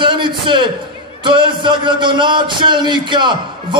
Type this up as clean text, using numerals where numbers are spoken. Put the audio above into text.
Zenice, to je za gradonačelnika.